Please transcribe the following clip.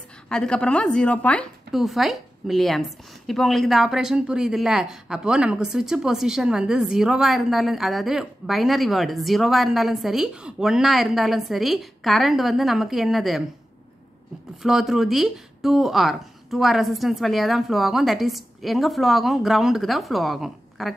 அதுக்கப்புறமா 0.25 milliamps. இப்போ உங்களுக்கு இந்த ஆப்ரேஷன் புரியுதுல்ல? அப்போது நமக்கு சுவிட்ச் பொசிஷன் வந்து ஜீரோவாக இருந்தாலும், அதாவது பைனரி வேர்டு ஜீரோவாக இருந்தாலும் சரி, ஒன்றா இருந்தாலும் சரி, கரண்ட் வந்து நமக்கு என்னது? Flow through the 2R resistance வழியாக தான் ஃப்ளோ ஆகும். That is எங்கே ஃப்ளோ ஆகும்? கிரவுண்டுக்கு தான் ஃப்ளோ ஆகும். கரெக்ட்.